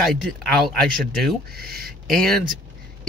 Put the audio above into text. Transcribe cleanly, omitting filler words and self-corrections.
I should do. And